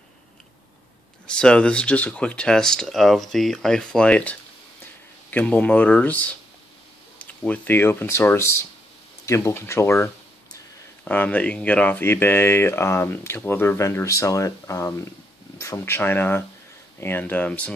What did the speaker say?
So this is just a quick test of the iFlight gimbal motors with the open source gimbal controller that you can get off eBay. A couple other vendors sell it from China, and some